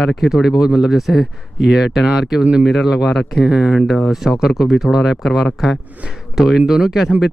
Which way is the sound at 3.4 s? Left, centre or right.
Centre.